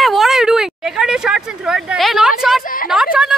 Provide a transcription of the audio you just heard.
What are you doing? Take out your shorts and throw it there. Hey, not shorts, not shorts.